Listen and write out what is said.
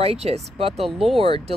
Righteous, but the Lord.